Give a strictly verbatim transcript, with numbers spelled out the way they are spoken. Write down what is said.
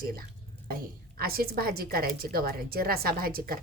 आहे. अशीच भाजी करायची गवाराची, रसा भाजी कर.